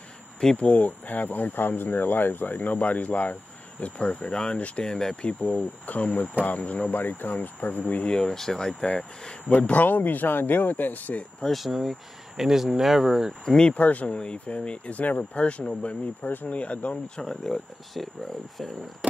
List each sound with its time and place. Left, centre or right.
0.6 s speech: left
4.8 s speech: centre
5.9 s speech: left
8.1 s speech: centre
9.5 s speech: left
11.4 s speech: centre
13.5 s speech: centre
13.7 s speech: left
14.1 s speech: centre
16.9 s speech: centre